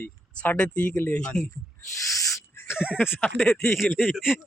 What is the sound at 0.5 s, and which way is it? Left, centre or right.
Speech, left.